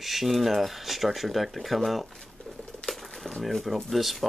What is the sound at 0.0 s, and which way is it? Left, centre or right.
Speech, centre.